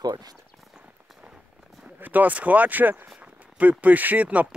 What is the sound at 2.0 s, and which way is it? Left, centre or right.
Speech, right.